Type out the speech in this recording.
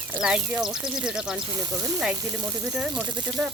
Like দিয়ে অবশ্যই ভিডিওটা কন্টিনিউ করবেন। লাইক দিলে মোটিভেট হয়, মোটিভেট হলে।